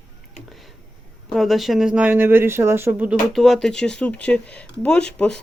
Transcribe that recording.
Правда, ще не знаю, не вирішила, що буду готувати, чи суп, чи борщ.